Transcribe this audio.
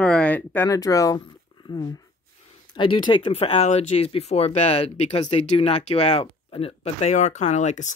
All right, Benadryl. I do take them for allergies before bed because they do knock you out, but they are kind of like a